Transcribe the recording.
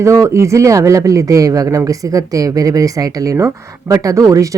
ಇದು easily available ಇದೆ, ಇವಾಗ ನಮಗೆ ಸಿಗುತ್ತೆ ಬೇರೆ ಬೇರೆ ಸೈಟಲ್ಲಿನೂ. ಬಟ್ ಅದು ಒರಿಜಿನಲ್.